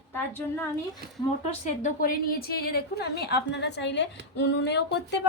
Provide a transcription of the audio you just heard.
তার জন্য আমি মটর সেদ্ধ করে নিয়েছি। এই যে দেখুন, আপনারা চাইলে উনুনেও করতে পারেন।